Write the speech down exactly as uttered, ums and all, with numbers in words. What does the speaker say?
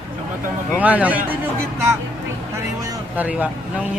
Sa mata Oo nga, no? Itim yung gitna. Sariwa yun. Sariwa. Nung